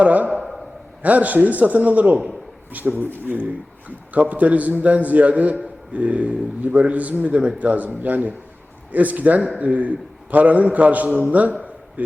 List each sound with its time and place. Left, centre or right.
0.0 s a man's voice: right
0.4 s a sound: centre
1.0 s a man's voice: right